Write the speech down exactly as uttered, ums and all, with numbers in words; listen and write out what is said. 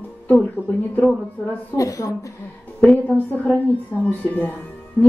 Только бы не тронуться рассудком, при этом сохранить саму себя. Не